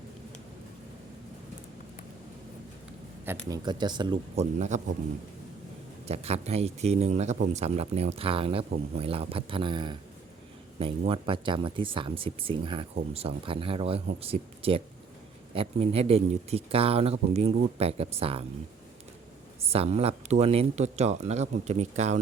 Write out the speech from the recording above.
แอดมินก็จะสรุปผลนะครับผม จะคัดให้อีกทีหนึ่งนะครับผมสำหรับแนวทางนะครับผมหวยลาวพัฒนา ในงวดประจำวันที่ 30 สิงหาคม 2567 แอดมินให้เด่นอยู่ที่ 9 นะครับผมวิ่งรูด 8 กับ 3 สำหรับตัวเน้นตัวเจาะนะครับผมจะมี